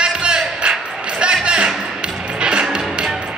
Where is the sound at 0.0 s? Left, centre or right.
Right.